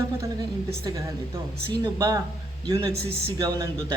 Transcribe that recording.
Dapat talagang imbestigahan ito. Sino ba yung nagsisigaw ng Duterte?